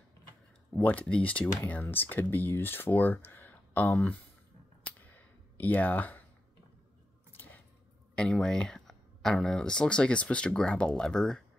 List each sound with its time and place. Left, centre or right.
0.7 s speech: centre
4.8 s cap gun: centre
7.3 s a sound: left
8.2 s speech: centre